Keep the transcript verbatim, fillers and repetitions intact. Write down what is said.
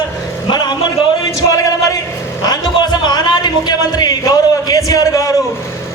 మన అమ్మను గౌరవించుకోవాలి కదా మరి. అందుకోసం ఆనాటి ముఖ్యమంత్రి గౌరవ కేసీఆర్ గారు.